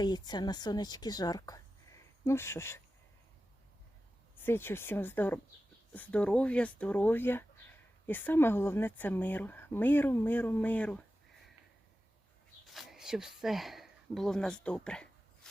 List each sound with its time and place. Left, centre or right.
0.0 s speech: centre
4.4 s speech: centre
12.7 s speech: centre